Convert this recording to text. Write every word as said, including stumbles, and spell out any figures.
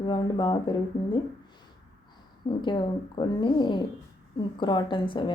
ఉండి బాగా పెరుగుతుంది. ఇంకా కొన్ని క్రాటన్స్ అవి.